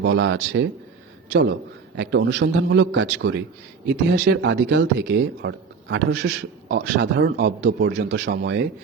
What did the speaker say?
বলা আছে, চলো একটা অনুসন্ধানমূলক কাজ করি। ইতিহাসের আদিকাল থেকে 1800 সাধারণ অব্দ পর্যন্ত সময়ে।